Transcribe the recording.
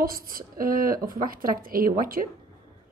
Lost of wegtrekt in je watje.